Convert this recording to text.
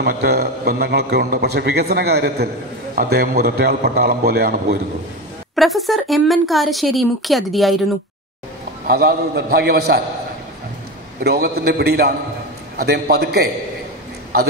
മറ്റ് ബന്ധങ്ങളൊക്കെ ഉണ്ട്. പക്ഷെ വികസന കാര്യത്തിൽ അദ്ദേഹം ഒരൊറ്റയാൾ പട്ടാളം പോലെയാണ് പോയിരുന്നത്. Professor MN Karassery മുഖ്യാതിഥിയായിരുന്നു. ആസാദ് നിർഭാഗ്യവശാൽ രോഗത്തിന്റെ പിടിയിലാണ്. അദ്ദേഹം പതുക്കെ അത്.